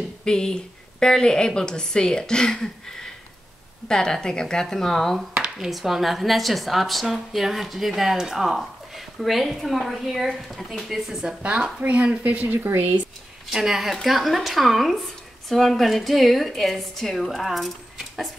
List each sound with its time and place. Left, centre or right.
0.2 s a woman's voice: centre
5.3 s a sound: centre
5.7 s a woman's voice: centre
11.1 s a woman's voice: centre; by 12.5 s right
12.5 s speech: right
13.5 s a woman's voice: centre